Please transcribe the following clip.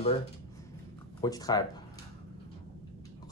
Which type?